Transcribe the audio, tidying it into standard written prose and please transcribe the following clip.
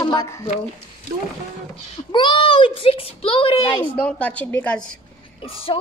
Hot, bro. Don't touch. Bro, it's exploding! Guys, don't touch it because it's so